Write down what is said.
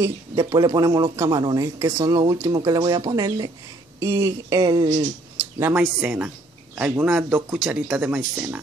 Y después le ponemos los camarones, que son lo último que le voy a ponerle, y la maicena, algunas 2 cucharitas de maicena.